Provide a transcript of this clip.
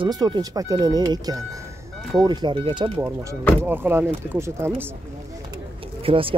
To'rtinchi поколение ekan. Коврик larigacha bor mashinamiz. Orqalarini bitta ko'rsatamiz. Краска.